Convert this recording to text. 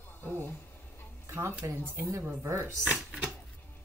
Ooh, confidence in the reverse.